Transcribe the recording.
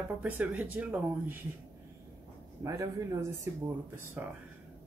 Dá pra perceber de longe. Maravilhoso esse bolo, pessoal.